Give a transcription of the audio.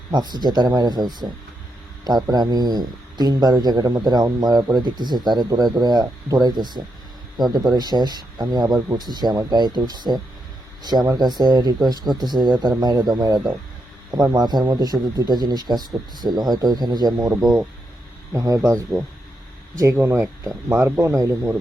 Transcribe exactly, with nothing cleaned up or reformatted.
ভাবছি যে তারা মেরে ফেলছে। তারপরে আমি তিনবার ওই জায়গাটার মধ্যে রাউন্ড মারার পরে দেখতেছি তারে দৌড়ায় দৌড়ায় দৌড়াইতেছে। দৌড়াতে পরে শেষ আমি আবার ঘুরছি, সে আমার গাড়িতে উঠছে। সে আমার কাছে রিকোয়েস্ট করতেছে যে তার মাইরা দাও, মাইরা দাও। আমার মাথার মধ্যে শুধু দুইটা জিনিস কাজ করতেছিল, হয়তো ওইখানে যে মরবো না হয় বাঁচবো, যে কোনো একটা, মারবো না হলে মরবো।